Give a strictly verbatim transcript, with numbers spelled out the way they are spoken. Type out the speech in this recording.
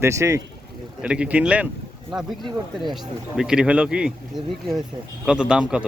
দেশি? এটা কি কিনলেন? না, বিক্রি করতে নিয়ে আসছি। বিক্রি হলো কি? যে বিক্রি হয়েছে। কত দাম কত?